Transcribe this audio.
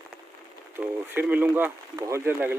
तो फिर मिलूँगा बहुत जल्द अगले।